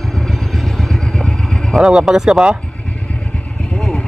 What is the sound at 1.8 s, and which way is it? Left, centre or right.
Speech, centre.